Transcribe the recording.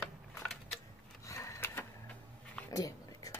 Damn, what a